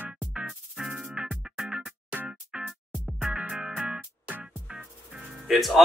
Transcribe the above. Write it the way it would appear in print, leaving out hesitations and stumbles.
It's